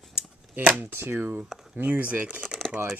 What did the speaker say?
into music. Well, if